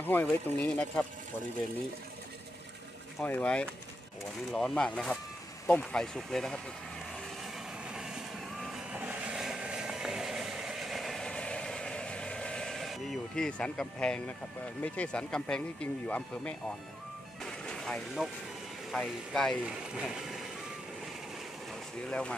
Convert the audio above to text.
ห้อยไว้ตรงนี้นะครับ บริเวณนี้ ห้อยไว้โอ้นี่ร้อนมากนะครับ ต้มไข่สุกเลยนะครับ นี่อยู่ที่สันกำแพงนะครับไม่ใช่สันกำแพงที่จริงอยู่อำเภอแม่อ่อนนะ ไข่นก ไข่ไก่ เราซื้อแล้วมา